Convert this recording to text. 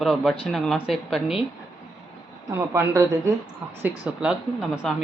அப்புறம் பட்சணங்கள்லாம் செட் பண்ணி நம்ம பண்ணுறதுக்கு 6 o'clock நம்ம சாமி.